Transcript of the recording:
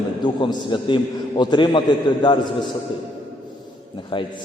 Духом Святим, отримати той дар з висоти. Нехай.